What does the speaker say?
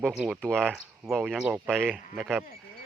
บ่หูตัวเว้าหยังออกไปนะครับ